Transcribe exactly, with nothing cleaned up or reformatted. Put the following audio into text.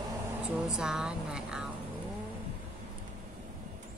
ကြိုးစားနိုင်အောင်လို့။